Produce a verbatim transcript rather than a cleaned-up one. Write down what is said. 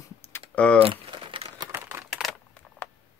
Uh,